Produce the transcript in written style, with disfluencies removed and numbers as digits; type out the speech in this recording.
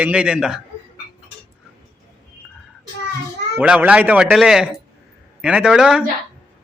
ಹೆಂಗೈತೆ ಅಂತ. ಹುಳ ಹುಳ ಆಯ್ತಾ ಹೊಟ್ಟೆಲಿ? ಏನಾಯ್ತ ಅವಳು?